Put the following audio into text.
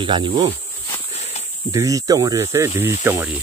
이거 아니고 느이 덩어리였어요. 느이 덩어리.